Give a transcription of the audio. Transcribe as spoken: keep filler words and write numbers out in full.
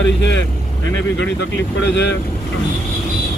છે એને બી ઘણી તકલીફ પડે છે.